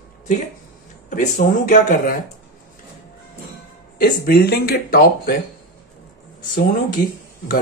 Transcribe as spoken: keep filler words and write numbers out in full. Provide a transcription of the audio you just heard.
ठीक है। अब ये सोनू क्या कर रहा है, इस बिल्डिंग के टॉप पे सोनू की।